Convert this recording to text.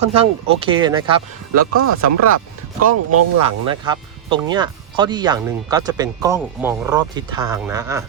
ค่อนข้างโอเคนะครับ แล้วก็สำหรับกล้องมองหลังนะครับ ตรงเนี้ยข้อดีอย่างหนึ่งก็จะเป็นกล้องมองรอบทิศทางนะอ่ะ